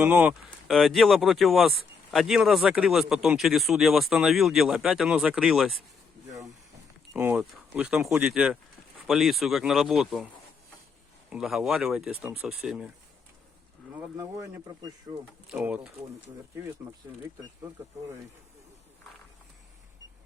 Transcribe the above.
Но дело против вас один раз закрылось, потом через суд я восстановил дело, опять оно закрылось. Я Вот. Вы же там ходите в полицию как на работу. Договариваетесь там со всеми. Ну, одного я не пропущу. Вот. Полковник Вертивец Максим Викторович, тот, который.